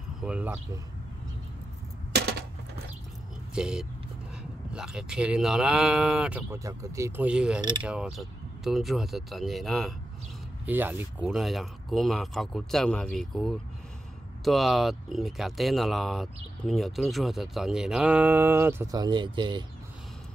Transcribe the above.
Hồ lạc chị là cái khi nó đó cho cô cho cái tí phong dư nó cho tuân chùa cho nhẹ nó cái nhà đi cũ này ya cũ mà có cũ chơi mà vì cũ tôi mình cả tên là mình nhớ tuân chùa cho nhẹ nó cho nhẹ chị.